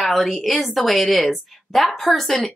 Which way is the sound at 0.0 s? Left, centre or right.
Centre.